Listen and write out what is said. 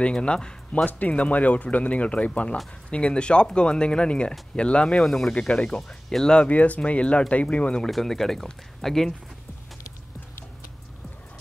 வரீங்கன்னா மஸ்ட் இந்த மாதிரி அவுட்ஃபிட் வந்து நீங்கள் ட்ரை பண்ணலாம். நீங்கள் இந்த ஷாப்புக்கு வந்தீங்கன்னா நீங்கள் எல்லாமே வந்து உங்களுக்கு கிடைக்கும். எல்லா வியர்ஸுமே எல்லா டைப்லேயும் வந்து உங்களுக்கு வந்து கிடைக்கும். அகெயின்.